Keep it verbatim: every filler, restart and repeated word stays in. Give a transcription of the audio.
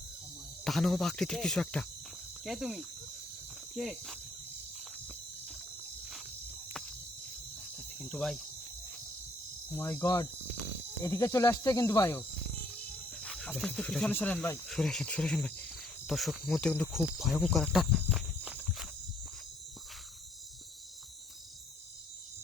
দানব আকৃতির কিছু একটা। কে তুমি? কে? কিন্তু ভাই, মাই গড, এদিকে চলে আসছে কিন্তু ভাই ও। আস্তে আস্তে পিছনে সরেন ভাই। সরে আসেন, সরে আসেন ভাই। দর্শক, এই মুহূর্তে কিন্তু খুব ভয়ঙ্কর একটা।